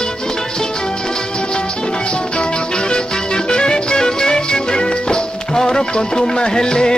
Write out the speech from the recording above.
और को तू महले।